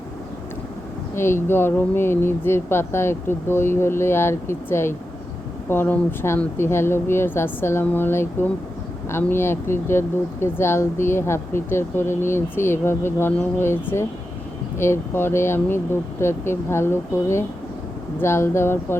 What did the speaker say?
এই গরমে নিজের পাতা একটু দই হলে আর কি চাই, পরম শান্তি। হ্যালো ভিউয়ার্স, আসসালামু আলাইকুম। আমি 1 লিটার দুধকে জাল দিয়ে হাফ লিটার করে নিয়েছি, এভাবে ঘন হয়েছে। এরপরে আমি দুধটাকে ভালো করে জাল দেওয়ার পরে।